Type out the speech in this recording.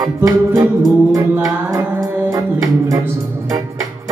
But the moonlight lingers on.